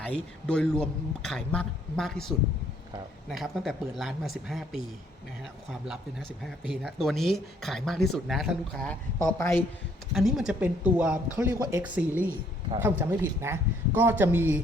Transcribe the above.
ยโดยรวมขายมากมากที่สุด ครับ นะครับตั้งแต่เปิดร้านมา 15 ปีนะฮะความลับเลยนะ 15 ปีนะตัวนี้ขายมากที่สุดนะท่านลูกค้าต่อไปอันนี้มันจะเป็นตัวเขาเรียกว่า X Series ครับ ถ้าผมจำไม่ผิดนะ ก็จะมี